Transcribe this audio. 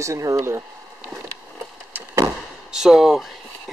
In here earlier. So.